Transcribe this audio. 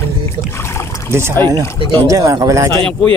Diyan sa ano. Diyan, mga kawala dyan. Sayang po.